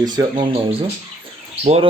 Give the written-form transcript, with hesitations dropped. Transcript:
Yapmam lazım. Bu arada.